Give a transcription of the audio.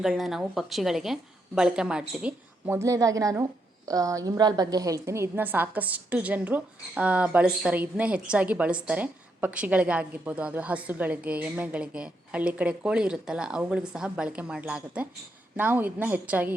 ಗಳನ್ನ ನಾವು ಪಕ್ಷಿಗಳಿಗೆ ಬಳಕೆ ಮಾಡ್ತೀವಿ. ಮೊದಲನೇದಾಗಿ ನಾನು ಇಮ್ರಾಲ್ ಬಗ್ಗೆ ಹೇಳ್ತೀನಿ. ಇದನ್ನ ಸಾಕಷ್ಟು ಜನರು ಬಳಸ್ತಾರೆ, ಇದನ್ನೇ ಹೆಚ್ಚಾಗಿ ಬಳಸ್ತಾರೆ. ಪಕ್ಷಿಗಳಿಗೆ ಆಗಿರ್ಬೋದು, ಅಥವಾ ಹಸುಗಳಿಗೆ, ಎಮ್ಮೆಗಳಿಗೆ, ಹಳ್ಳಿ ಕಡೆ ಕೋಳಿ ಇರುತ್ತಲ್ಲ, ಅವುಗಳಿಗೂ ಸಹ ಬಳಕೆ ಮಾಡಲಾಗುತ್ತೆ. ನಾವು ಇದನ್ನ ಹೆಚ್ಚಾಗಿ.